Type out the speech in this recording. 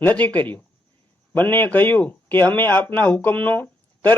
નથી કર્યો. બંનેએ કહ્યું કે અમે આપના હુકમનો.